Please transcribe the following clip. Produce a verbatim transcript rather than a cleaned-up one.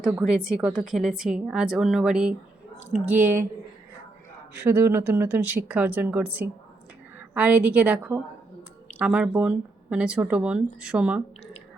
কত ঘুরেছি, কত খেলেছি, আজ অন্য বাড়ি গিয়ে শুধু নতুন নতুন শিক্ষা অর্জন করছি। আর এদিকে দেখো আমার বোন, মানে ছোট বোন সোমা।